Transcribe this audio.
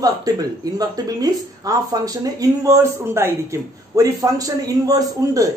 Invertible. Invertible means ആ ഫംഗ്ഷന് inverse ഉണ്ടായിരിക്കും. ഒരു ഫംഗ്ഷൻ ഇൻവേഴ്സ് ഉണ്ട്.